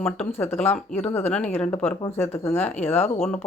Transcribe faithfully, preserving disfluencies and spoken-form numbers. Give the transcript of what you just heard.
மட்டும் சேர்த்துக்கலாம். இருந்ததுன்னா நீங்கள் ரெண்டு பருப்பும் சேர்த்துக்குங்க. ஏதாவது ஒன்று.